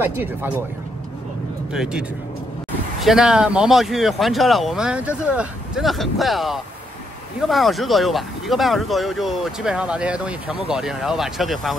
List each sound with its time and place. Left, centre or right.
0.0 s speech: centre
1.7 s speech: centre